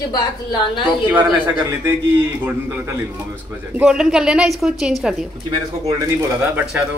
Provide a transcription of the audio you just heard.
बात लाना। तो अब की बार हम ऐसा कर लेते हैं कि गोल्डन कलर का ले लूंगा मैं उसके बाद जाके। गोल्डन कर लेना, इसको चेंज कर दियो। क्योंकि मैंने इसको गोल्डन ही बोला था, बट शायद।